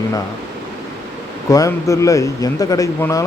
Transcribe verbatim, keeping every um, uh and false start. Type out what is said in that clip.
கோயம்புத்தூரில் எந்த கடைக்கு போனாலும்.